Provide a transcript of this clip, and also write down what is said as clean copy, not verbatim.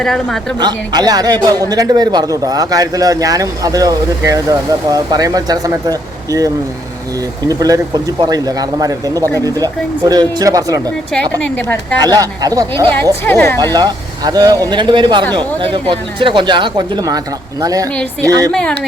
ഒരാൾ മാത്രം പറഞ്ഞു എനിക്ക്. അല്ല, അതെ, ഇപ്പോൾ ഒന്ന് രണ്ട് പേര് പറഞ്ഞു കേട്ടോ. ആ കാര്യത്തിൽ ഞാനും അത് ഒരു ഇത് എന്താ പറയുമ്പോൾ ചില സമയത്ത് ഈ കുഞ്ഞിപ്പിള്ളേർ കൊഞ്ചി പറയില്ല കാരണന്മാരെടുത്ത് എന്ന് പറഞ്ഞ രീതിയിൽ ഒരു ഇച്ചിരി പറച്ചിലുണ്ട്. ചേട്ടൻ എന്റെ ഭർത്താവാണ്. അല്ല, അത് എന്റെ അച്ഛനാണ്. അല്ല, അത് ഒന്ന് രണ്ട് പേര് പറഞ്ഞു. അതായത് ഇച്ചിരി കൊഞ്ച, ആ കൊഞ്ചിൽ മാറ്റണം, എന്നാലേ മേഴ്സി ഈ അമ്മയാണ്.